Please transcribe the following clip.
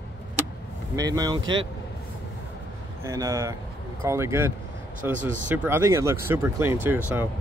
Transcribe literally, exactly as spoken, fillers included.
Made my own kit and uh, called it good. So this is super, I think it looks super clean too. So.